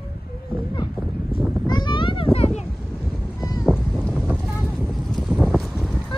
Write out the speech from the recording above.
Hvad laver du, Daniel?